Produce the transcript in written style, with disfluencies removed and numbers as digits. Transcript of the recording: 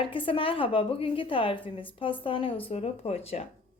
Herkese merhaba. Bugünkü tarifimiz pastane usulü poğaça.